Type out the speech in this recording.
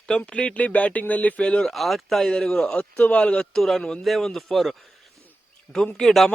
Completely batting ನಲ್ಲಿ failure ಆಗ್ತಾ ಇದ್ದಾರೆ ಗುರು. 10 ಬಾಲ್ಗೆ 10 ರನ್, ಒಂದೇ ಒಂದು ಫೋರ್. ಡುಮ್ಕಿ ಡಮ.